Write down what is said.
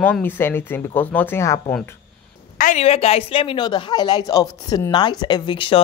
Not miss anything because nothing happened. Anyway, guys, let me know the highlights of tonight's eviction.